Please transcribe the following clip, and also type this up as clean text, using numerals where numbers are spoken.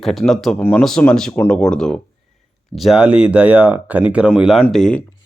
కఠినత్వపు మనస్సు మనిషికి ఉండకూడదు. జాలి, దయ, కనికరము ఇలాంటి